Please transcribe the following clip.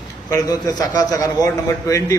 कळ्ळें न्हू, ते चकाचक. आनी वॉर्ड नंबर 20.